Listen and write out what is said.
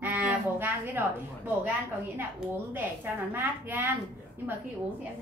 À, bổ gan biết rồi. Đúng rồi. Bổ gan có nghĩa là uống để cho nó mát gan. Nhưng mà khi uống thì em.